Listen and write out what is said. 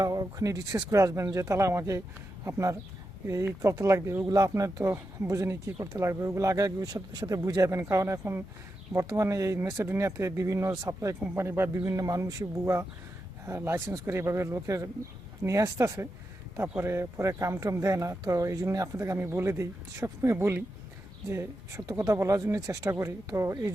ওখানে ডিসকাস করে আসবেন যে তাহলে আমাকে আপনার এই করতে লাগবে, ওগুলো আপনার তো বুঝেনি কী করতে লাগবে, ওগুলো আগে আগে ওর সাথে সাথে বুঝাবেন। কারণ এখন বর্তমানে এই মেসিডোনিয়াতে বিভিন্ন সাপ্লাই কোম্পানি বা বিভিন্ন মানুষই বুয়া লাইসেন্স করে এভাবে লোকের নিয়ে আসতেছে, তারপরে পরে কাম টাম দেয় না। তো এই জন্য আপনাদেরকে আমি বলে দিই, সবসময় বলি যে সত্য কথা বলার জন্য চেষ্টা করি। তো এই।